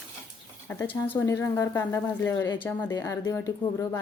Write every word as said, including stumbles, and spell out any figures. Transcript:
आता छान सोनेरी रंगावर कांदा भाजल्यावर याच्यामध्ये अर्धी वाटी खोबरं.